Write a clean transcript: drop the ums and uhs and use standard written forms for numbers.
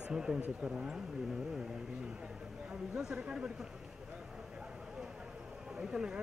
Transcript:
Meet ఏం చెప్పారా వీళ్ళెవరు? విజువల్స్ రికార్డు పెట్టుకో.